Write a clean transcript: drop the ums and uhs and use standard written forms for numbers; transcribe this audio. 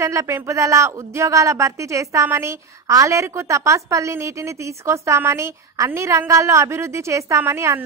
పెంపుదల, ఉద్యోగాల భర్తీ చేస్తామని, ఆలేరుకు తపాస్పల్లి నీటిని తీసుకొస్తామని, అన్ని రంగాల్లో అభివృద్ధి చేస్తామని అన్నారు.